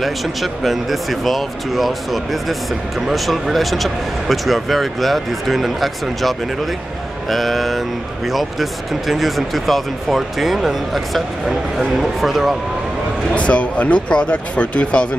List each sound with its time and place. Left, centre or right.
0.0 s speech: centre
3.1 s speech: centre
13.3 s speech: left